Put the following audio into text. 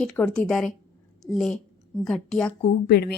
ಕೊಡ್ತಿದ್ದಾರೆ. ಲೇ, ಗಟ್ಟಿಯಾಗಿ ಕೂಗಬೇಡ್ವೆ.